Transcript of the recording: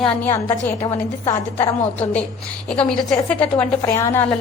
అందజేయటం అనేది సాధ్యతరం అవుతుంది. ఇక మీరు చేసేటటువంటి ప్రయాణాలలో.